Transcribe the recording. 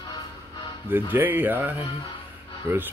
The day I first.